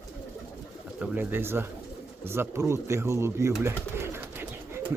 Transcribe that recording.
А то, блядь, десь запрути голубів, блядь.